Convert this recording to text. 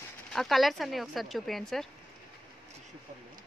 ఆ కలర్స్ అన్నీ ఒకసారి చూపించండి సార్. టిష్యూ పళ్ళు.